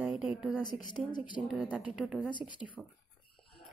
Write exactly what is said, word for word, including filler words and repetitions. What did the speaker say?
Eight eight two za sixteen sixteen two za thirty two two za sixty four.